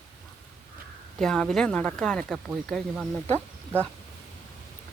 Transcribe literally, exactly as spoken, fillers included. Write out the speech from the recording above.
രാവിലെ നടക്കാനൊക്കെ പോയി കഴിഞ്ഞ് വന്നിട്ട് ഇതാ.